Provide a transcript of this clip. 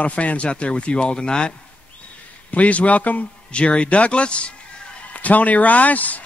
Of fans out there with you all tonight. Please welcome Jerry Douglas, Tony Rice,